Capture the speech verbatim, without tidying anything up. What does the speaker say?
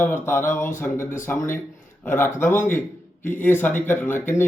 ورتارا وا اوہ سنگت دے سامنے رکھ دواں گے کہ ایہہ ساری گھٹنا کنے۔